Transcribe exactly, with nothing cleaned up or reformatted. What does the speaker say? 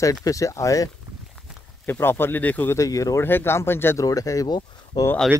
Side पे से आए, ये प्रॉपरली देखोगे तो ये रोड है, ग्राम पंचायत रोड है वो। आगे।